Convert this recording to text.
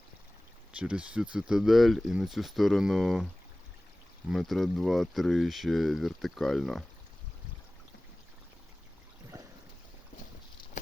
Через всю цитадель і на цю сторону метра 2-3 ще вертикально.